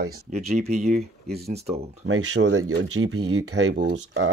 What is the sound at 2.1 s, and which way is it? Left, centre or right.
Speech, right.